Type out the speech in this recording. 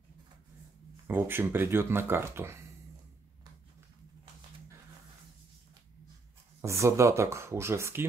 В общем, придет на карту. Задаток уже скинул.